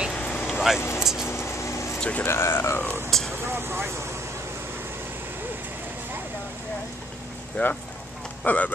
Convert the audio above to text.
Right. Check it out. Yeah? Not that bad.